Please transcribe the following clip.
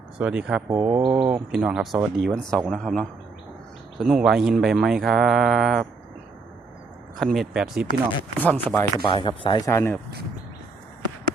สวัสดีครับผมพี่น้องครับสวัสดีวันเสาร์นะครับเนาะ สนุกวายหินใบไม้ครับ ขั้นเมตร80พี่น้องฟังสบายสบายครับสายชาเนิบ